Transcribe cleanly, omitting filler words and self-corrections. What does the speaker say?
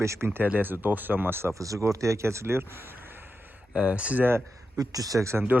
5000 TL'si dosya masrafı sigortaya kesiliyor. Size 384.